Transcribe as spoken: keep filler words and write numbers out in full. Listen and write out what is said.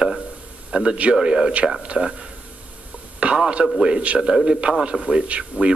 And the Juryo chapter, part of which, and only part of which, we